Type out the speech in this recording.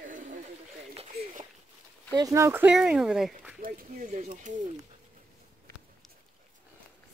There's no clearing over there. Right here, there's a hole.